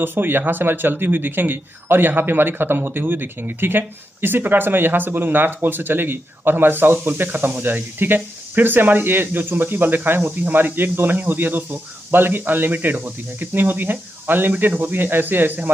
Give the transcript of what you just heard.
दोस्तों यहाँ से हमारी चलती हुई दिखेंगी और यहाँ पे हमारी खत्म होते हुए दिखेंगी, ठीक है। इसी प्रकार से मैं यहाँ से बोलूँ नॉर्थ पोल से चलेगी और हमारे साउथ पोल पे खत्म हो जाएगी, ठीक है। फिर से हमारी ये जो चुंबकीय बल रेखाएं होती है हमारी एक दो नहीं होती है दोस्तों, बल्कि अनलिमिटेड होती है। कितनी होती है? अनलिमिटेड होती है। ऐसे ऐसे हमारी।